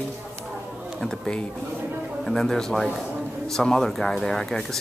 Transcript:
And the baby. And then there's like some other guy there. I guess.